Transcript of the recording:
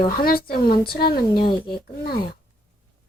하늘색만 칠하면요, 이게 끝나요.